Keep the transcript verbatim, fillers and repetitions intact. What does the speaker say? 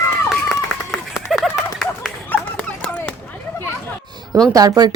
এবং তারপর।